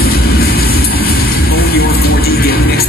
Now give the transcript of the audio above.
Own your 4D gaming.